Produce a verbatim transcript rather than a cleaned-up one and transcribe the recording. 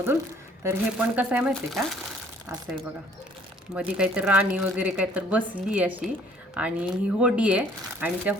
तर हे पण कसं आहे माहिती आहे का, असं आहे बघा, मध्ये काहीतरी राणी वगैरे काहीतरी बसली अशी आणि ही होडी आहे आणि त्या.